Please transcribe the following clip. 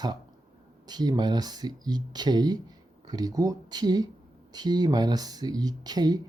4, t-2k 그리고 t, t-2k.